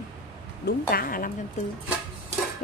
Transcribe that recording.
Đúng giá là 540.